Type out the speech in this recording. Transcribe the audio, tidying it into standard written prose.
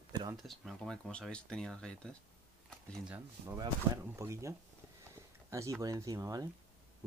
Pero antes me voy a comer, como sabéis, tenía las galletas de Shin-chan. Lo voy a comer un poquillo. Así por encima, ¿vale?